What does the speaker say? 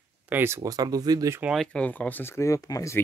Então é isso, se gostaram do vídeo, deixa um like, no canal, se inscreva para mais vídeos.